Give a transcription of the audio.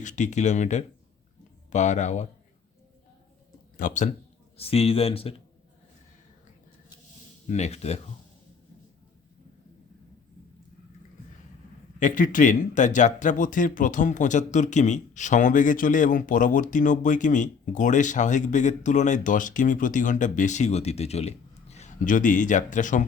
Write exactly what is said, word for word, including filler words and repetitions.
Sixty kilometer per hour. Option C is the answer. Next দেখো, একটি train তার যাত্রাপথের প্রথম পঁচাত্তর কিমি সমবেগে চলে এবং পরবর্তী নব্বই কিমি গড়ে স্বাভাবিক বেগের তুলনায় দশ কিমি প্রতি ঘন্টা বেশি গতিতে চলে। যদি যাত্রা।